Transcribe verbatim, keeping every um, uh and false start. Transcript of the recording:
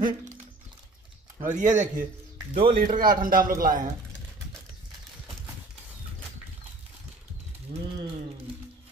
और ये देखिए दो लीटर का ठंडा हम लोग लाए हैं। हम्म।